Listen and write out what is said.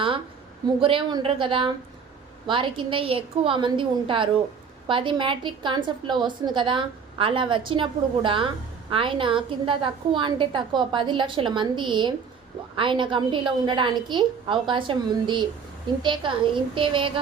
ముగ్గురే ఉండరు కదా, వారి కింద ఎక్కువ మంది ఉంటారు. 10 మ్యాట్రిక్ కాన్సెప్ట్లో వస్తుంది కదా. అలా వచ్చినప్పుడు కూడా ఆయన కింద తక్కువ అంటే తక్కువ 10 లక్షల మంది ఆయన కమిటీలో ఉండడానికి అవకాశం ఉంది. ఇంతే వేగంగా.